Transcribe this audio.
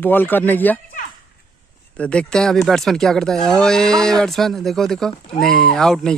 Ball करने गया, तो देखते हैं अभी बैट्समैन क्या करता है। ओए बैट्समैन देखो देखो, नहीं आउट नहीं।